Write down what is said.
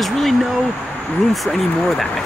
There's really no room for any more of that, I